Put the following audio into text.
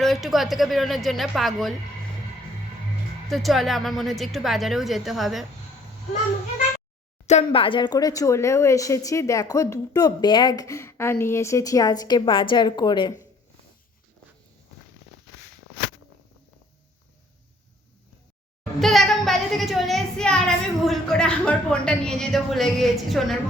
ও একটু ঘর থেকে বেরোনোর জন্য পাগল। তো চলো, আমার মনে হচ্ছে একটু বাজারেও যেতে হবে। তো আমি বাজার করে চলেও এসেছি। দেখো দুটো ব্যাগ নিয়ে এসেছি আজকে বাজার করে। তো দেখো আমি বাজার থেকে চলে এসেছি, আর আমি ভুল করে আমার ফোনটা নিয়ে যেতে ভুলে গিয়েছি, সোনার।